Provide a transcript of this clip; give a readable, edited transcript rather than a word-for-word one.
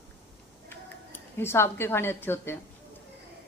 हिसाब के खाने अच्छे होते हैं।